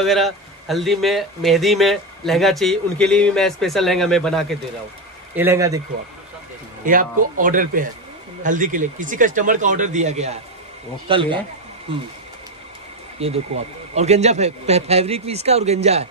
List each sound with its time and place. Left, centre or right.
0.0 s a man's voice: centre
6.8 s a man's voice: right
13.2 s a man's voice: centre